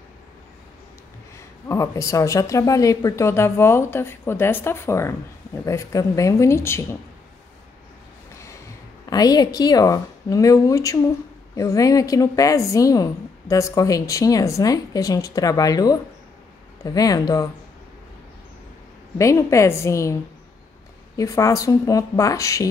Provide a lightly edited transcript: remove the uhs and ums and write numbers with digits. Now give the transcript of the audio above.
Ó, pessoal, já trabalhei por toda a volta, ficou desta forma. Ele vai ficando bem bonitinho. Aí, aqui, ó, no meu último, eu venho aqui no pezinho das correntinhas, né, que a gente trabalhou, tá vendo, ó? Bem no pezinho. E faço um ponto baixíssimo.